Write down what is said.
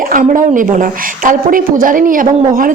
আমরাও নেব না। তারপরে পূজারিনী এবং মহারাজ।